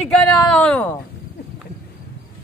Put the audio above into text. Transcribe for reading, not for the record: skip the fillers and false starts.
کائنا ہݨ۔